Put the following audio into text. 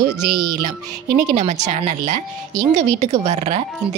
ஜெயிலம். இன்றைக்கி நம்ம சேனலில் எங்கள் வீட்டுக்கு வர்ற இந்த